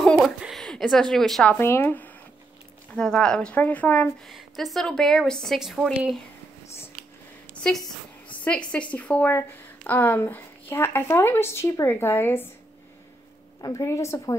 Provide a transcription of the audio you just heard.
Especially with shopping. So I thought that was perfect for him. This little bear was $6.64. Yeah, I thought it was cheaper, guys. I'm pretty disappointed.